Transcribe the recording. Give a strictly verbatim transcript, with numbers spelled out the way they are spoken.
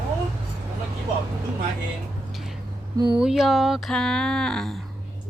เมื่อกี้บอกเพิ่งมาเอง หมูยอค่ะ